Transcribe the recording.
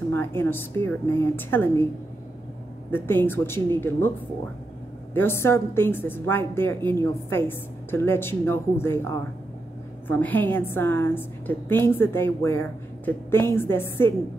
To my inner spirit man telling me the things what you need to look for. There are certain things that's right there in your face to let you know who they are. From hand signs to things that they wear to things that's sitting.